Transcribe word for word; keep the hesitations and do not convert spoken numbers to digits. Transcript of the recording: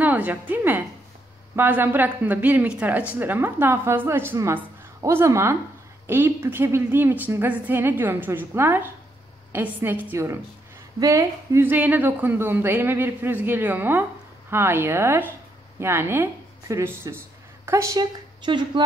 Alacak değil mi? Bazen bıraktığımda bir miktar açılır ama daha fazla açılmaz. O zaman eğip bükebildiğim için gazeteye ne diyorum çocuklar? Esnek diyorum. Ve yüzeyine dokunduğumda elime bir pürüz geliyor mu? Hayır. Yani pürüzsüz. Kaşık çocuklar.